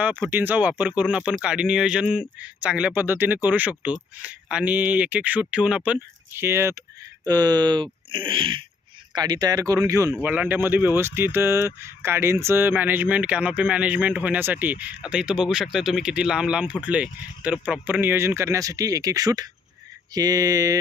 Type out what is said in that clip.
फुटींचा वापर करून आपण काडी नियोजन चांगल्या पद्धतीने करू शकतो आणि एक एक शूट ठेवून आपण हे काडी तयार करून घेऊन वलांड्यामध्ये व्यवस्थित काडींचं management, canopy management होण्यासाठी आता इथं बघू शकता तुम्ही किती लांब लांब फुटलं आहे. तर प्रॉपर नियोजन करण्यासाठी एक एक शूट हे.